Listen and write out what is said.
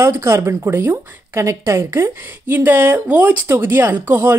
Carbon கூடயும் connect ஆயிருக்கு. இந்த OH தொகுதியை அல்கோஹால்.